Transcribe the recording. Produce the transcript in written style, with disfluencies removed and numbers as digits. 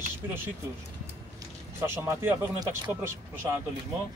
Συσπείρωσή τους στα σωματεία που έχουν ταξικό προσανατολισμό.